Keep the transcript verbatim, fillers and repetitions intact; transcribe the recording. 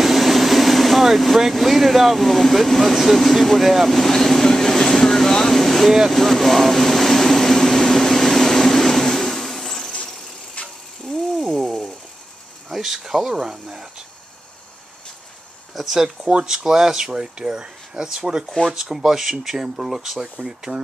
All right, Frank, lead it out a little bit. Let's, let's see what happens. I just turn it off? Yeah, turn it off. Ooh, nice color on that. That's that quartz glass right there. That's what a quartz combustion chamber looks like when you turn it.